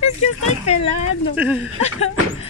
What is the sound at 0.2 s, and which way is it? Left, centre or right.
Speech, centre.